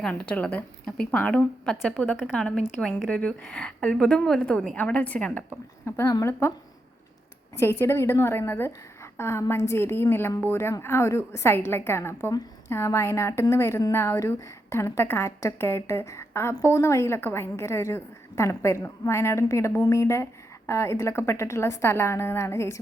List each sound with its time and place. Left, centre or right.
0.0 s a woman's voice: centre
5.8 s a woman's voice: left
7.6 s a woman's voice: left